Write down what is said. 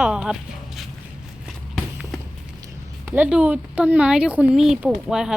ต่อครับ แล้วดูต้นไม้ที่คุณมี่ปลูกไว้ครับ